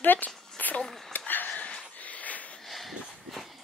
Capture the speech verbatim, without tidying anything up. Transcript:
But front.